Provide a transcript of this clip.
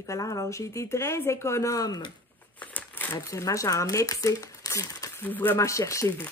Alors, j'ai été très économe. Habituellement, j'en mets, puis c'est vous vraiment cherchez vous.